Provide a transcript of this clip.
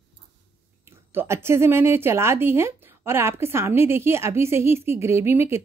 तो अच्छे से मैंने चला दी है और आपके सामने देखिए अभी से ही इसकी ग्रेवी में कितना।